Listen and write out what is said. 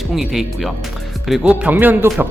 시공이 돼 있고요. 그리고 벽면도 벽